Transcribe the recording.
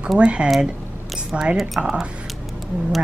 Go ahead, slide it off.